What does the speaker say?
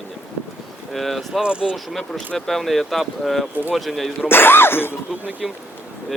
Слава Богу, що ми пройшли певний етап погодження із громадою цих заступників.